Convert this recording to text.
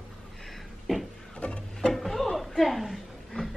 Down.